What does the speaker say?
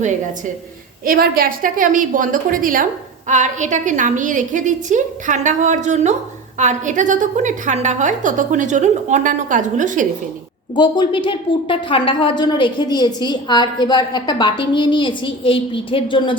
হয়ে গেছে। এবার গ্যাসটাকে আমি বন্ধ করে দিলাম আর এটাকে নামিয়ে রেখে দিচ্ছি ঠান্ডা হওয়ার জন্য। আর এটা যতক্ষণে ঠান্ডা হয় ততক্ষণে চলুন অন্যান্য কাজগুলো সেরে ফেলি। গোকুল পিঠের পুরটা ঠান্ডা হওয়ার জন্য রেখে দিয়েছি। আর এবার একটা বাটি নিয়ে নিয়েছি এই পিঠের জন্য।